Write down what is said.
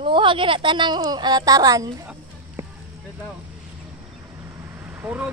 Nguha gina tanang anataran. Puro.